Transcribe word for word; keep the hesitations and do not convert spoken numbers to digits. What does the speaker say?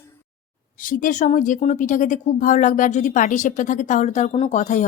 শীতের সময় যে কোনো পিঠা খেতে খুব ভালো লাগবে, আর যদি পাটি সাপটা থাকে তাহলে তার কোনো কথাই।